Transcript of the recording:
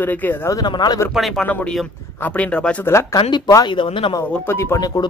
இருக்கு, அதாவது நம்மளால விற்பனை பண்ண முடியும் அப்படின்ற பட்சத்தில் கண்டிப்பாக இதை வந்து நம்ம உற்பத்தி பண்ணி.